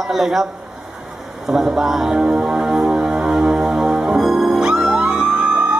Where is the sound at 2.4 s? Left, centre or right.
Centre.